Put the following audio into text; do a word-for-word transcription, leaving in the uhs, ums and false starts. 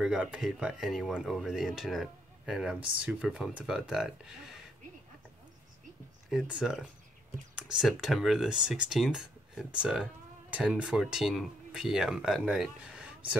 Got paid by anyone over the internet, and I'm super pumped about that. It's uh, September the sixteenth. It's uh, ten fourteen p m at night. So.